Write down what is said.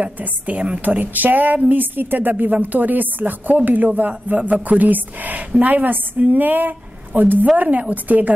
S tem. Torej, če mislite, da bi vam to res lahko bilo v korist, naj vas ne odvrne od tega.